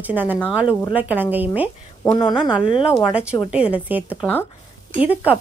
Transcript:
அந்த 4 உருளைக்கிழங்கையுமே ஒன்று ஒன்றா நல்லா உடச்சி விட்டு இதில் சேர்த்துக்கலாம். இதுக்கு.